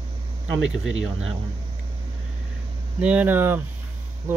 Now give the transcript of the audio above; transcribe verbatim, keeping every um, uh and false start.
I'll make a video on that one. Then um, a little